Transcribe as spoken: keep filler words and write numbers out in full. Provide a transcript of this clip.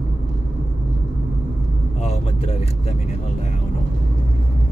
ها هما الدراري خدامين هنا، الله يعاونهم.